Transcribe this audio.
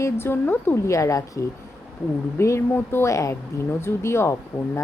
জন্য তুলিয়া রাখে। পূর্বের মতো একদিনও যদি অপর্ণা।